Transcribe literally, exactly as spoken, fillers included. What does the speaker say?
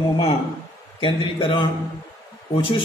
કેન્દ્રીકરણ ઓછું.